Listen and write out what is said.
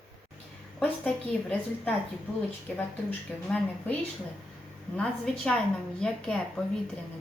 Ось такі в результаті булочки-ватрушки в мене вийшли. Надзвичайно м'яке повітряне.